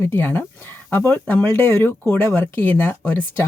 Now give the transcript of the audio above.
പറ്റിയാണ്. അപ്പോൾ നമ്മളുടെ ഒരു കൂടെ വർക്ക് ചെയ്യുന്ന ഒരു സ്റ്റാഫ്.